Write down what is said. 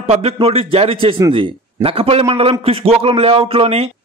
Public notice జారీ చేసింది. నక్కపల్లి మండలం క్రిష్ గోకులం లేఅవుట్లోని